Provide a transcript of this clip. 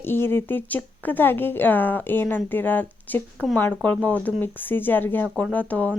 ಈ ರೀತಿ ಚಿಕ್ಕದಾಗಿ ಏನಂತೀರ, ಚಿಕ್ಕ ಮಾಡ್ಕೊಳ್ಬೋದು ಮಿಕ್ಸಿ ಜಾರಿಗೆ ಹಾಕ್ಕೊಂಡು ಅಥವಾ.